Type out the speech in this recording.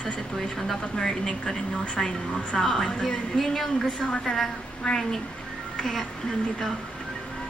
Sa situation, dapat marinig ko rin yung side mo sa kwento. Oo, yun. Yun yung gusto ko talaga marinig. Kaya nandito.